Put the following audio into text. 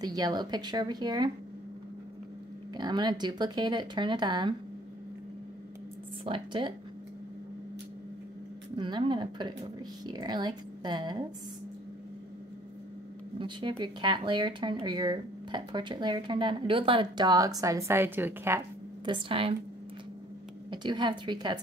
The yellow picture over here. I'm going to duplicate it, turn it on, select it, and I'm going to put it over here like this. Make sure you have your cat layer turned, or your pet portrait layer turned on. I do a lot of dogs, so I decided to do a cat this time. I do have 3 cats.